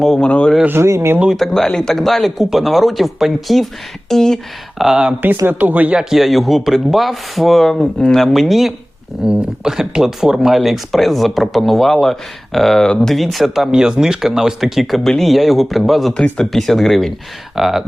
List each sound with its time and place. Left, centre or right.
0.2 s speech: left
0.8 s speech: right
1.4 s speech: centre
4.8 s speech: centre
5.5 s speech: right
6.0 s speech: centre
9.2 s speech: centre
13.7 s speech: centre
16.1 s speech: centre
16.5 s speech: centre